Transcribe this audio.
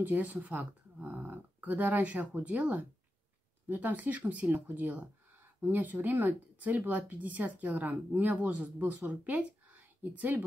Интересный факт. Когда раньше я худела, ну, я там слишком сильно худела, у меня все время цель была 50 килограмм. У меня возраст был 45, и цель была.